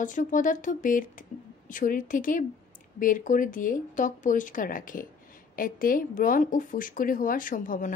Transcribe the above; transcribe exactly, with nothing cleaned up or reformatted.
বর্জ্য পদার্থ বের শরীর থেকে বের করে দিয়ে ত্বক পরিষ্কার রাখে। এতে ব্রণ ও ফুসকুড়ি হওয়ার সম্ভাবনা।